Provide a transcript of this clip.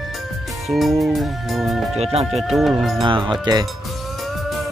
xub lug cua dlaaj cua dlub lug nag ho ces.